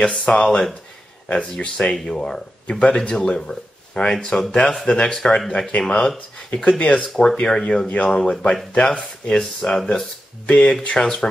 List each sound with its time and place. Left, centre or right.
0.0 s speech: left
3.0 s speech: centre
7.9 s speech: left
8.2 s speech: centre
9.4 s speech: centre
10.4 s speech: centre